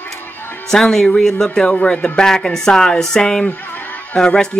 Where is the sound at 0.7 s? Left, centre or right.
Centre.